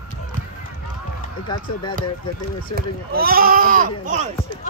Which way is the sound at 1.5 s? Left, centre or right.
Centre.